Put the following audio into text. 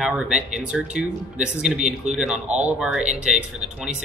Power vent insert tube. This is going to be included on all of our intakes for the